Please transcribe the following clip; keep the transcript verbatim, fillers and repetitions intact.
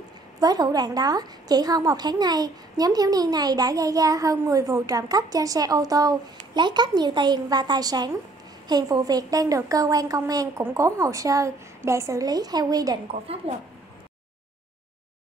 Với thủ đoạn đó, chỉ hơn một tháng nay, nhóm thiếu niên này đã gây ra hơn mười vụ trộm cắp trên xe ô tô, lấy cắp nhiều tiền và tài sản. Hiện vụ việc đang được cơ quan công an củng cố hồ sơ để xử lý theo quy định của pháp luật.